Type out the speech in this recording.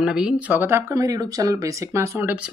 नवीन, स्वागत है आपका मेरे YouTube channel basic maths on tips.